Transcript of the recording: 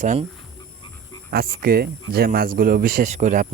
আজকে যে মাছগুলো বিশেষ করে।